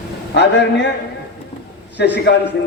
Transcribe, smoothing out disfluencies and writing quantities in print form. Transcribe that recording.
आदरणीय शशिकांत शिंदे.